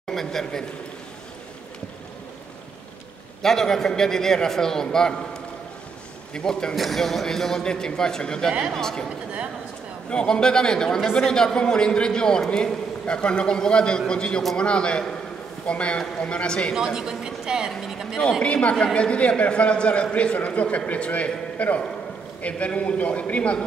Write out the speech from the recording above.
Intervenire. Dato che ha cambiato idea Raffaele Lombardo, di volte gliel'ho detto in faccia, gli ho dato il dischetto. No, completamente, quando è venuto al comune in 3 giorni, quando hanno convocato il consiglio comunale come una setta. No, dico in che termini? No, prima ha cambiato idea per far alzare il prezzo, non so che prezzo è, però è venuto, prima.